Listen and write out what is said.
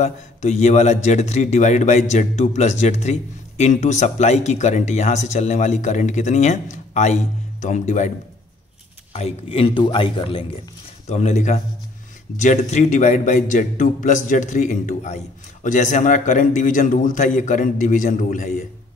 तो ये वाला Z3 divide by Z2 plus Z3 into supply की करंट, यहाँ से चलने वाली करंट कितनी है आई, तो हम divide I into आई कर लेंगे। तो हमने लिखा Z3 divide by Z2 plus Z3 into I। और जैसे हमारा current division rule था, ये current division rule है ये।